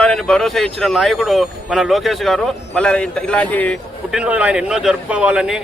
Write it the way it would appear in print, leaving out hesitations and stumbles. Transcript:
భరోసా ఇచ్చిన నాయకుడు మన లోకేష్ గారు. మళ్ళీ ఇలాంటి పుట్టినరోజులు ఆయన ఎన్నో జరుపుకోవాలని.